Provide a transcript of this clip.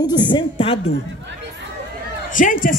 Sentado. Gente, é